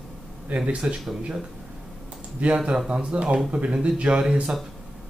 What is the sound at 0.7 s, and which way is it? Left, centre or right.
Speech, right.